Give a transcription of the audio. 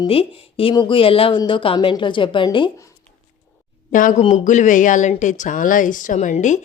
ఈ ముగ్గు ఎలా ఉందో కామెంట్లో చెప్పండి. నాకు ముగ్గులు వేయాలంటే చాలా ఇష్టం అండి.